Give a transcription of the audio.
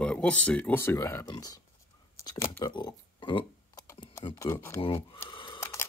But we'll see. We'll see what happens. It's gonna hit that little, oh, hit the little.